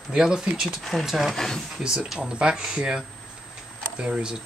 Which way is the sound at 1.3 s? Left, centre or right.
Centre.